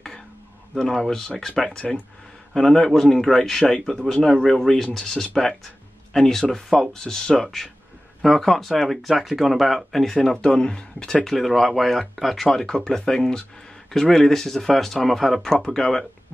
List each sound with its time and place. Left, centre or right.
0.7 s speech: centre
7.4 s speech: centre
10.2 s speech: centre
11.2 s speech: centre
13.9 s speech: centre